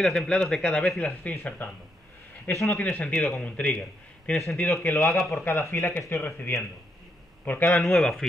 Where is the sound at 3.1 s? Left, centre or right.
Centre.